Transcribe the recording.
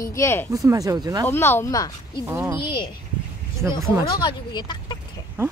이게 무슨 맛이야, 우준아? 엄마, 엄마. 이 눈이 지금 진짜 무슨 맛이야? 얼어가지고 이게 딱딱해. 어?